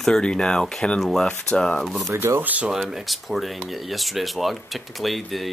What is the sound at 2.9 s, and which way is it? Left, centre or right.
Speech, centre.